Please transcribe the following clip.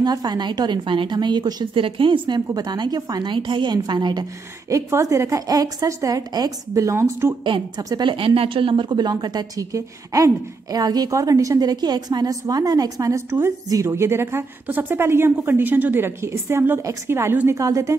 Are finite और infinite. हमें ये क्वेश्चंस दे रखे हैं, इसमें हमको बताना है कि फाइनाइट है या इनफाइनाइट है। एक फर्स्ट दे रखा है x such that x belongs to N। सबसे पहले N natural number को बिलोंग करता है, ठीक है। एंड आगे एक और कंडीशन दे रखी है x minus 1 and x minus 2 is 0, ये दे रखा है। तो सबसे पहले ये हमको कंडीशन जो दे रखी है इससे हम लोग x की वैल्यूज निकाल देते हैं।